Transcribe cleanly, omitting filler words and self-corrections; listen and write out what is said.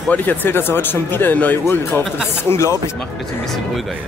Wollte ich erzählt, dass er heute schon wieder eine neue Uhr gekauft hat. Das ist unglaublich. Mach bitte ein bisschen ruhiger jetzt.